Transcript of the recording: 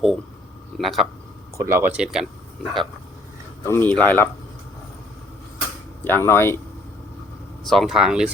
โพง นะครับ คนเราก็เช่นกันนะครับ ต้องมีรายรับ อย่างน้อย สองทางหรือ